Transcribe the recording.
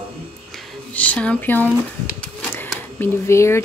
Champion, milho verde.